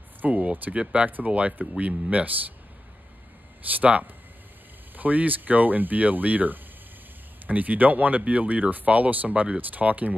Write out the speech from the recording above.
fool to get back to the life that we miss. Stop. Please go and be a leader. And if you don't want to be a leader, follow somebody that's talking.